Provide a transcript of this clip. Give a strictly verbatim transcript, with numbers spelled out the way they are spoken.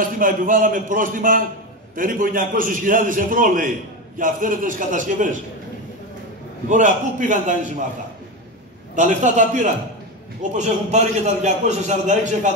Διάστημα επιβάλαμε πρόστιμα περίπου εννιακόσιες χιλιάδες ευρώ, λέει, για αυθαίρετες κατασκευές. Ωραία, πού πήγαν τα ένσημα αυτά; Τα λεφτά τα πήραν, όπως έχουν πάρει και τα διακόσια σαράντα έξι εκατομμύρια.